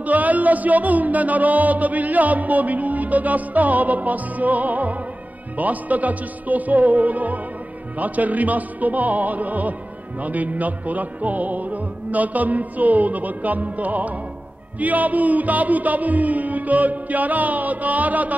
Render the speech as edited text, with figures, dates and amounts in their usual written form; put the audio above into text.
Bella si 'o munno è na rota, pigliammo 'o minuto ca sta pe passà. Basta ca ce sta 'o sole, ca c'è rimasto 'o mare, na nenna a core a core, na canzone pe cantà. Chi ha avuto, ha avuto, ha avuto, chi ha dato, ha dato, ha